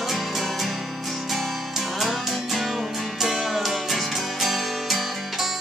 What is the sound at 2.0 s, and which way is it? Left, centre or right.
Music, centre.